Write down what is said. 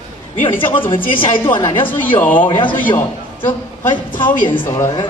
没有，你叫我怎么接下一段呢？你要说有，你要说有，就会超眼熟了。